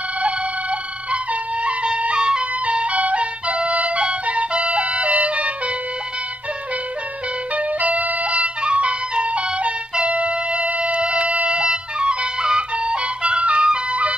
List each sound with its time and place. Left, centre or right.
0.2 s music: right
2.1 s music: right
2.6 s music: right
7.5 s music: right